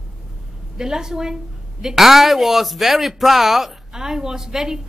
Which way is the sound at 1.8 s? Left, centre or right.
Centre.